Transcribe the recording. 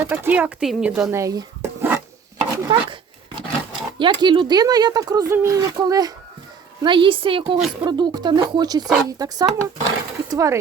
Такі активні до неї. Ну, так, як і людина, я так розумію, коли наїсться якогось продукту, не хочеться їй, так само і тварина.